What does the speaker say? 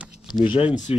Книженці.